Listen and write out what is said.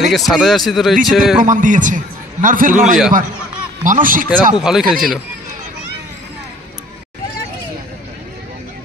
এদিকে সাদা জার্সিতে রয়েছে প্রমাণ দিয়েছে। নার্ভের লড়াই এবার, মানসিক এরা খুব ভালোই খেলছিল।